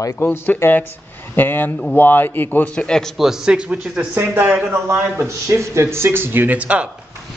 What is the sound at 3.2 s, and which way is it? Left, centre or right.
A man's voice, centre.